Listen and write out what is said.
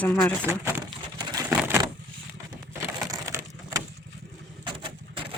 Замерзла.